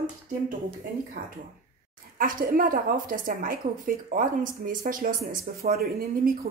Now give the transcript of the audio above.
Und dem Druckindikator. Achte immer darauf, dass der MicroQuick ordnungsgemäß verschlossen ist, bevor du ihn in die Mikro.